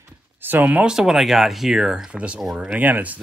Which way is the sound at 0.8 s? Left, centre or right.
Centre.